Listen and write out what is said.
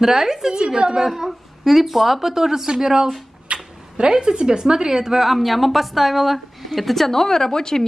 Нравится тебе твоя? Или папа тоже собирал. Нравится тебе? Смотри, я твою амняма поставила. Это у тебя новое рабочее место.